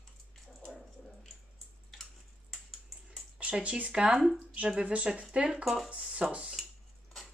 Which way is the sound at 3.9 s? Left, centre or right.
Centre.